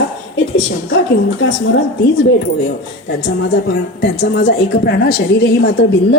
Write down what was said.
येथे शंका घेऊ नका, स्मरण तीच भेट होय. त्यांचा माझा एक प्राण, शरीरही मात्र भिन्न.